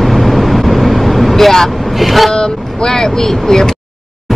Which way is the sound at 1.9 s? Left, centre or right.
Centre.